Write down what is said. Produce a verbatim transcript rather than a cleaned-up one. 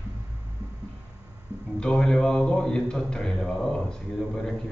dos elevado a dos y esto es tres elevado a dos, así que yo podría escribir